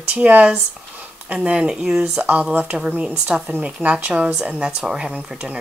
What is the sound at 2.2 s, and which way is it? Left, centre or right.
Speech, right.